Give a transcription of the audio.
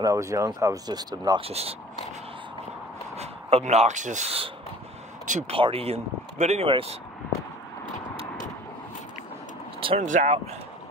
When I was young, I was just obnoxious. Obnoxious. Too partying. But anyways, turns out